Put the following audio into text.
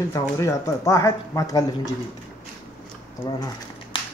شلتها ورجعت طاحت ما تغلف من جديد. طبعا ها.